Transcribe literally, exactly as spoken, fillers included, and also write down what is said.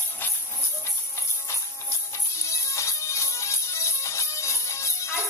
I